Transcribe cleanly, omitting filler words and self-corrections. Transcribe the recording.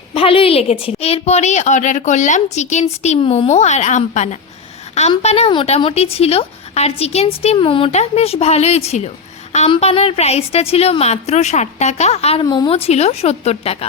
ভালোই লেগেছিল। এরপরেই অর্ডার করলাম চিকেন স্টিম মোমো আর আমপানা। আমপানা মোটামুটি ছিল, আর চিকেন স্টিম মোমোটা বেশ ভালোই ছিল। আমপানার প্রাইসটা ছিল মাত্র 60 টাকা আর মোমো ছিল 70 টাকা।